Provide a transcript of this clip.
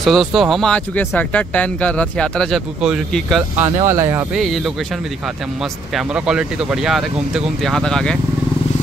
तो दोस्तों हम आ चुके हैं सेक्टर 10 का रथ यात्रा जब कि कल आने वाला है। यहाँ पे ये लोकेशन भी दिखाते हैं, मस्त कैमरा क्वालिटी तो बढ़िया आ रहा है, घूमते घूमते यहाँ तक आ गए।